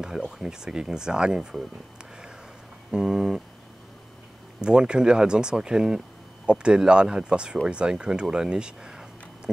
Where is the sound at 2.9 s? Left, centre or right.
Centre.